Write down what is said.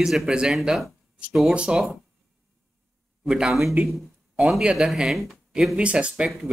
These represent the stores of vitamin D. On the other hand, if we suspect